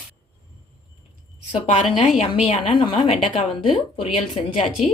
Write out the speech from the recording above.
So பாருங்கள், யம்மியான நம்ம வெண்டைக்காய் வந்து பொரியல் செஞ்சாச்சு.